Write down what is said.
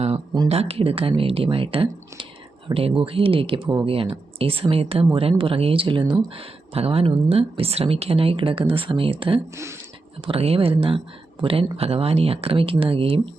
ഉണ്ടാക്കിയെടുക്കാൻ വേണ്ടിയുമായിട്ട് അവിടെ ഗുഹയിലേക്ക് പോവുകയാണ്. ഈ സമയത്ത് മുരൻ പുറകെ ചെല്ലുന്നു. ഭഗവാൻ ഒന്ന് വിശ്രമിക്കാനായി കിടക്കുന്ന സമയത്ത് പുറകെ വരുന്ന മുരൻ ഭഗവാനെ ആക്രമിക്കുകയും.